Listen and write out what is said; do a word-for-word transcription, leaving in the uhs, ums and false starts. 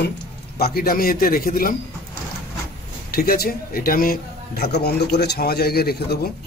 বাকিটা আমি এতে রেখে দিলাম, ঠিক আছে। এটা আমি ঢাকা বন্ধ করে ছাওয়া জায়গায় রেখে দেবো।